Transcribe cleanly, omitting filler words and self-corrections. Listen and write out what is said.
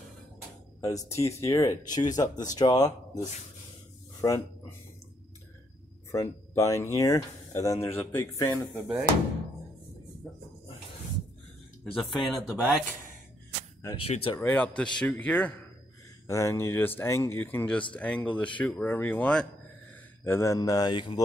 Has teeth here, it chews up the straw, this front bine here, and then there's a big fan at the back. There's a fan at the back, and it shoots it right up this chute here. And then you can just angle the chute wherever you want, and then you can blow.